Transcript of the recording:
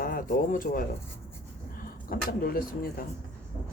너무 좋아요. 깜짝 놀랐습니다.